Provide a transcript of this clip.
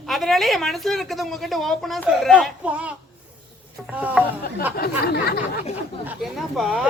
அதனால என் மனசுல இருக்கிறது உங்ககிட்ட ஓப்பனா சொல்றேன். என்னப்பா?